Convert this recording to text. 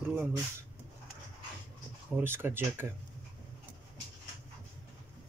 Screw है बस, और इसका जैक है।